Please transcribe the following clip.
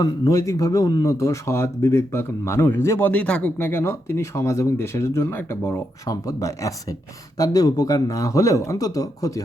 নৈতিকভাবে উন্নত, সৎ, বিবেকবান মানুষ যে পদেই থাকুক না কেন, তিনি সমাজ এবং দেশের জন্য একটা বড় সম্পদ বা অ্যাসেট। তার দিয়ে উপকার না হলেও অন্তত ক্ষতি।